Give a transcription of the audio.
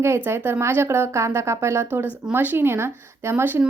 घ्यायचा आहे. तर माझ्याकडं कांदा कापायला थोडं मशीन आहे ना, त्या मशीन.